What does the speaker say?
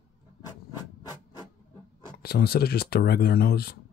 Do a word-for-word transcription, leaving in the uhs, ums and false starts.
So instead of just the regular nose,